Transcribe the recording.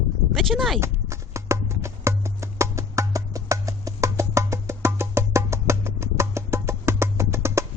Начинай.